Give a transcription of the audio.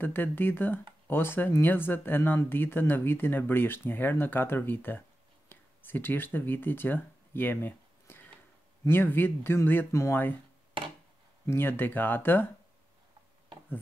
Ditë ose 29 ditë në vitin e brishtë, një herë në 4 vite, siç ishte viti që jemi. Një vit 12 muaj, një dekadë.